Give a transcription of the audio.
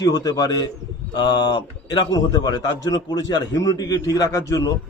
হতে পারে, এরকম হতে পারে, তার জন্য করেছি। আর ইমিউনিটিকে ঠিক রাখার জন্য।